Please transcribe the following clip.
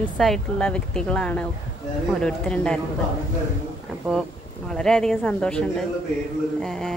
ആയിട്ടുള്ള വ്യക്തികളാണ് ഓരോരുത്തരുണ്ടായിരുന്നത്. അപ്പോൾ വളരെയധികം സന്തോഷമുണ്ട്.